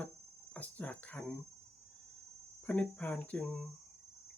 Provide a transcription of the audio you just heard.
ตุปราศจากขันธ์ พระนิพพานจึง